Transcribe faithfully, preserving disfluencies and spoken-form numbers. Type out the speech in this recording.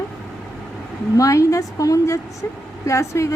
Minus common যাচ্ছে, plus হয়ে গেল।